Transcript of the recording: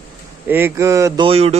एक दो यूट्यूब।